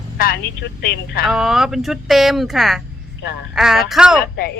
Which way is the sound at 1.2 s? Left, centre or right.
Centre.